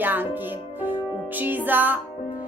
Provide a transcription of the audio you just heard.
Bianchi, uccisa.